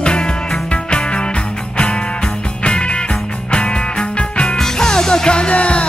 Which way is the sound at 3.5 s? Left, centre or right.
Left.